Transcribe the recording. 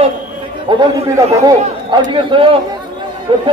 도둑입니다. 도둑. 아시겠어요?